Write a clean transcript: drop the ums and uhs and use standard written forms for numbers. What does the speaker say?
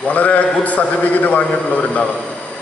വളരെ good certificate വാങ്ങിയിട്ടുള്ളവരുണ്ടാവാം.